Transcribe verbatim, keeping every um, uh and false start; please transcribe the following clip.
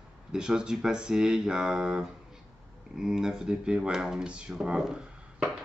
Des choses du passé, il y a neuf d'épée, ouais, on est sur... Euh,